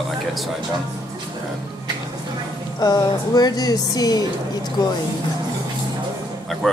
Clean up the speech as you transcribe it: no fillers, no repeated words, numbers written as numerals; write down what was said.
Like it, so I don't. Where do you see it going? Like where